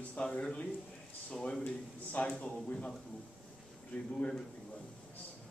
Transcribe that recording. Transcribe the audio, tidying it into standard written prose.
Start early, so every cycle we have to redo everything, right?